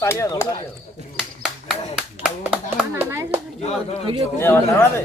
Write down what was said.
তালিয়া দাও, তালিয়া দাও। দাঁড়াবে।